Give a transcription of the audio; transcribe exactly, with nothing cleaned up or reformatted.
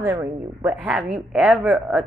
You. But have you ever